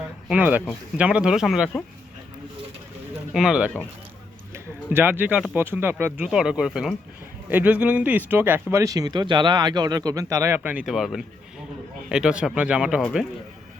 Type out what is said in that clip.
ওনারা দেখো, জামাটা ধরো, সামনে রাখো। ওনারা দেখো, যার যে কালারটা পছন্দ আপনারা দ্রুত অর্ডার করে ফেলুন। এই ড্রেসগুলো কিন্তু স্টক একেবারেই সীমিত, যারা আগে অর্ডার করবেন তারাই আপনারা নিতে পারবেন। এটা হচ্ছে আপনার জামাটা হবে।